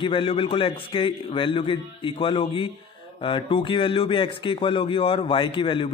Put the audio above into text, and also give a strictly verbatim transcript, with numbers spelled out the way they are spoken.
की वैल्यू बिल्कुल एक्स के वैल्यू के इक्वल होगी, टू की वैल्यू भी एक्स के इक्वल होगी और वाई की वैल्यू।